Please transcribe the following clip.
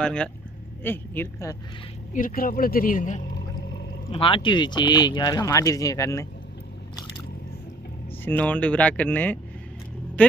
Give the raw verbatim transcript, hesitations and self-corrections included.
பாருங்க. ஏய், இருக்க இருக்கிற போல தெரியுதுங்க. மாட்டிருச்சு. யாருங்க மாட்டிருச்சுங்க கண்ணு. சின்னோண்டு விரா கண்ணு.